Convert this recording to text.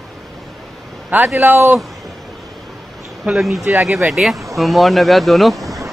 हाथ हिलाओ। हम लोग नीचे जाके बैठे हैं, मम्मा और नव्या दोनों।